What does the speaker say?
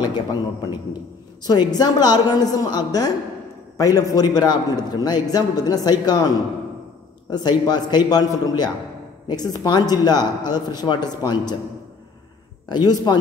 கேட்பாங்க, நோட் பண்ணிக்கோங்க. So example organism of the phylum Porifera அப்படின்னு எடுத்துட்டோம்னா எக்ஸாம்பிள் பார்த்தீங்கன்னா சைக்கான், சைபா, ஸ்கைபான்னு சொல்கிறோம் இல்லையா. நெக்ஸ்ட் ஸ்பாஞ்சில்லா, அதாவது fresh water sponge, யூ.